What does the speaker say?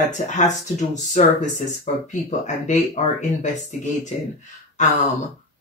That has to do services for people, and they are investigating.